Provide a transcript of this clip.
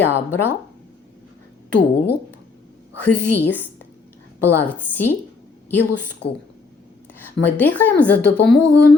Зябра, тулуб, хвіст, плавці і луску. Ми дихаємо за допомогою.